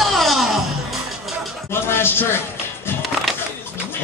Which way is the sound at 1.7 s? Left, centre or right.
Left.